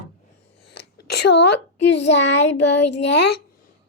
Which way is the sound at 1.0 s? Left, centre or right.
Left.